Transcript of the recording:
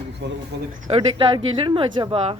Ufala ufala küçük. Ördekler gelir mi acaba?